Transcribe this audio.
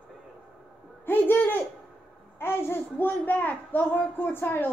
He did it! Edge has won back the Hardcore title.